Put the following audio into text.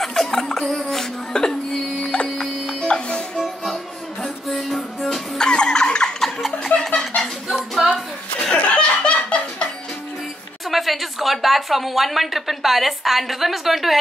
So my friend just got back from a 1 month trip in Paris and Rhythm is going to